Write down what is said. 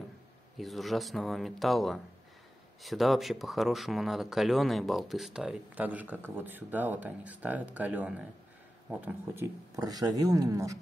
Из ужасного металла. Сюда вообще по-хорошему надо каленые болты ставить. Так же, как и вот сюда вот они ставят каленые. Вот он хоть и проржавел немножко.